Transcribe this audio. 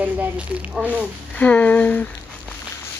Elleri onu. He.